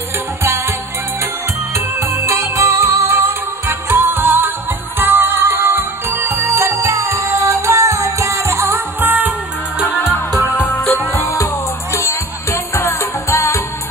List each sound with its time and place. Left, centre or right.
0.4 s music: right
2.2 s music: right
3.1 s music: right
6.5 s music: right
9.0 s music: right
12.1 s music: left